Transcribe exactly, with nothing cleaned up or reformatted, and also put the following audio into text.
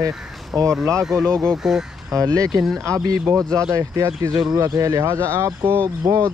और लाखों लोगों को, लेकिन अभी बहुत ज़्यादा एहतियात की ज़रूरत है। लिहाजा आपको बहुत।